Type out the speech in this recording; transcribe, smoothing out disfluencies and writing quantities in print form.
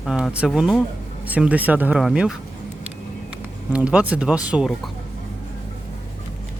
Це воно 70 грамів. 22,40.